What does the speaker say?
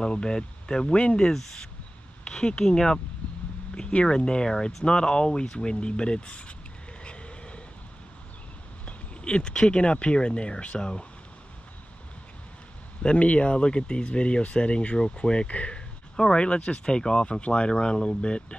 A little bit. The wind is kicking up here and there. It's not always windy, but it's kicking up here and there. So let me look at these video settings real quick. All right, let's just take off and fly it around a little bit.